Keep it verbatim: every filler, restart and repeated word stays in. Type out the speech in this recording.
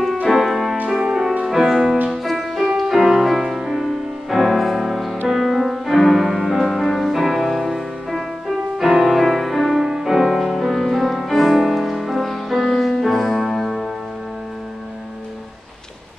(no speech)